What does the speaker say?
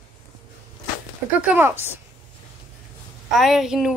Fait qu'on commence. Air.